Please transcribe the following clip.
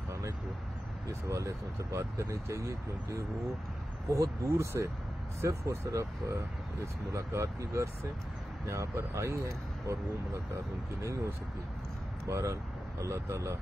खाने को इस हवाले से उनसे बात करनी चाहिए, क्योंकि वो बहुत दूर से सिर्फ और सिर्फ इस मुलाकात की गर्ज से यहाँ पर आई हैं और वो मुलाकात उनकी नहीं हो सकी। बहरहाल अल्लाह ताला।